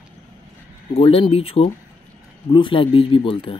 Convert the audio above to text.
Golden beach को blue flag beach भी बोलते हैं।